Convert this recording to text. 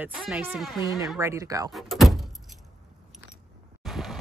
It's nice and clean and ready to go.